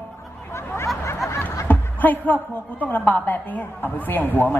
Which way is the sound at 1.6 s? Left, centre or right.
Left.